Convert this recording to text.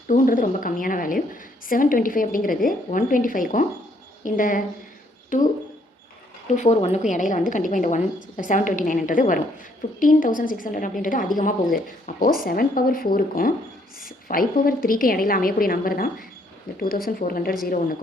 டூன்றது ரொம்ப கம்மியான வேல்யூ. 725 அப்படிங்கிறது 125க்கும் இந்த 2241க்கும் இடையில வந்து கண்டிப்பாக இந்த 1729ன்றது வரும். 15,600 அப்படின்றது அதிகமாக போகுது. அப்போது 7 பவர் 4க்கும் 5 பவர் 3க்கும் இடையில அமையக்கூடிய நம்பர் தான் இந்த 2400 01க்கும்.